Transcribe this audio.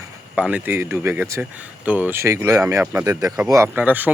পানিতে ডুবে গেছে। তো সেইগুলোই আমি আপনাদের দেখাবো। আপনারা।